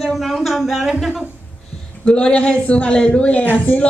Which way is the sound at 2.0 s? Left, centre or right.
Centre.